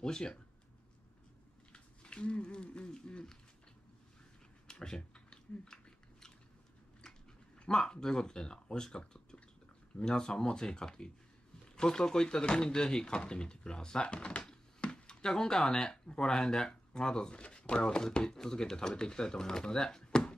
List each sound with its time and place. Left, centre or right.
0.0 s speech: centre
1.7 s speech: left
4.6 s a sound: left
7.7 s speech: centre
14.8 s a sound: left; by 15.9 s centre
15.9 s speech: centre